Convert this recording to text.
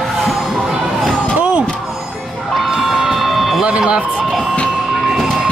Oh! 11 left.